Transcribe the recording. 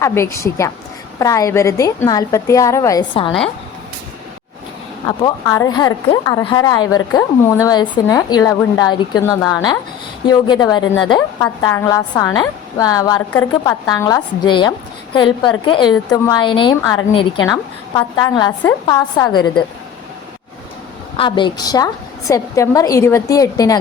അപേക്ഷിക്കാം. പ്രായപരിധി 46 വയസ്സാണ്. അപ്പോൾ അർഹരായവർക്ക് 3 വയസ്സിന് ഇളവുണ്ടായിരിക്കുന്നതാണ്. യോഗ്യത വരുന്നത് 10-ാം ക്ലാസ്സാണ്. വർക്കർക്ക് 10-ാം ക്ലാസ് ജയം. ഹെൽപ്പർക്ക് എഴുത്തും വായനയും അറിഞ്ഞിരിക്കണം. 10-ാം ക്ലാസ് പാസ്സാകരുത്. അപേക്ഷ സെപ്റ്റംബർ 28-നകം.